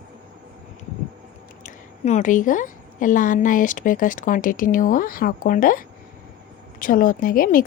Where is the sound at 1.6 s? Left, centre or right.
Left.